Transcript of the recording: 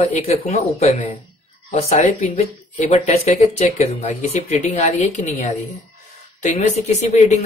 और एक रखूंगा ऊपर में, और सारे पिन पे एक बार टच करके चेक करूंगा कि किसी रीडिंग आ रही है कि नहीं आ रही है। तो इनमें से किसी भी रीडिंग।